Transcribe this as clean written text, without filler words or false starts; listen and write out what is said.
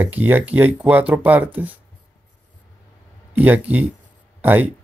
Aquí hay cuatro partes y aquí hay